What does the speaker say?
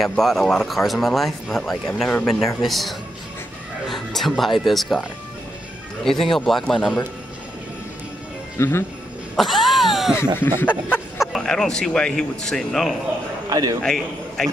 I've bought a lot of cars in my life, but I've never been nervous to buy this car. Do you think he'll block my number? Mm-hmm. I don't see why he would say no. I do. I.